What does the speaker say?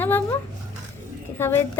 বাবু? কি খাবে?